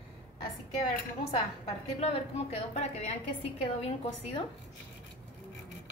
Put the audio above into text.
Así que a ver, vamos a partirlo a ver cómo quedó para que vean que sí quedó bien cocido.